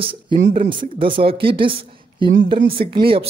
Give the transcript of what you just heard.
Intrinsic. The circuit is intrinsically.